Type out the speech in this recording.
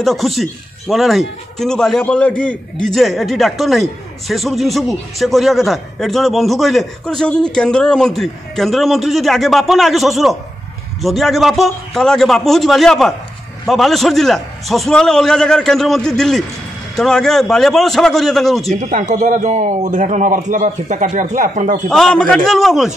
ତ ଖୁସି ମନା ନାହିଁ, କିନ୍ତୁ ବାଲିଆପାଳରେ ଏଠି ଡିଜେ, ଏଠି ଡାକ୍ତର ନାହିଁ, ସେସବୁ ଜିନିଷକୁ ସେ କରିବା କଥା। ଏଠି ଜଣେ ବନ୍ଧୁ କହିଲେ ସେ ହେଉଛନ୍ତି କେନ୍ଦ୍ରର ମନ୍ତ୍ରୀ। କେନ୍ଦ୍ରର ମନ୍ତ୍ରୀ ଯଦି ଆଗେ ବାପ ନା ଆଗେ ଶ୍ୱଶୁର? ଯଦି ଆଗେ ବାପ, ତାହେଲେ ଆଗେ ବାପ ହେଉଛି ବାଲିଆପାଳ ବା ବାଲେଶ୍ୱର ଜିଲ୍ଲା, ଶ୍ୱଶୁର ହେଲେ ଅଲଗା ଜାଗାରେ କେନ୍ଦ୍ରମନ୍ତ୍ରୀ ଦିଲ୍ଲୀ। ତେଣୁ ଆଗେ ବାଲିଆପାଳ ସେବା କରିବା ତାଙ୍କର ଉଚିତ। କିନ୍ତୁ ତାଙ୍କ ଦ୍ୱାରା ଯେଉଁ ଉଦ୍ଘାଟନ ହେବାର ଥିଲା ବା ଫିତା କାଟିବାର ଥିଲା, ଆପଣ ତାକୁ ଆମେ କାଟିଦେଲୁ, ଆଉ କ'ଣ ଅଛି?